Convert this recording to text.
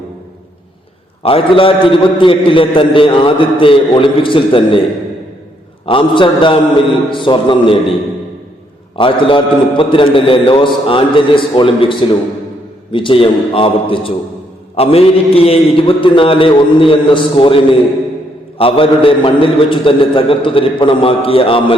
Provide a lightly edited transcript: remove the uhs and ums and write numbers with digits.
1928-ലെ തന്റെ ആദ്യത്തെ ഒളിമ്പിക്സിൽ തന്നെ ആംസ്റ്റർഡാമിൽ സ്വർണം നേടി. 1932-ലെ ലോസ് ആഞ്ചലസ് ഒളിമ്പിക്സിലും വിജയം ആവർത്തിച്ചു. അമേരിക്കയെ 24-1 എന്ന സ്കോറിന് അവരുടെ മണ്ണിൽ വെച്ചു തന്നെ തകർത്തു തരിപ്പണമാക്കിയ ആ.